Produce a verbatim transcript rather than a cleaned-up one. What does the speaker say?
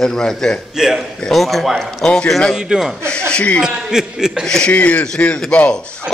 Right there. Yeah, that's Okay. my wife. Okay, how you doing? She, she is his boss.